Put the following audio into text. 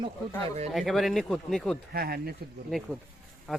খুঁত নাই ভাই। একেবারে নিখুঁত, নিখুঁত। হ্যাঁ, নিখুঁত গরু। নিখুঁত।